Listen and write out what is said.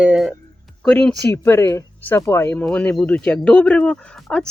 Корінці пересапаємо, вони будуть як добриво, а